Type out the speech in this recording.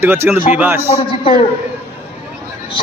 করছে কিন্তু বিভাস। পরিচিত।